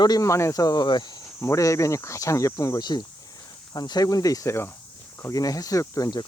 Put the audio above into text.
가로림만에서 모래해변이 가장 예쁜 곳이 한 세 군데 있어요. 거기는 해수욕도 이제.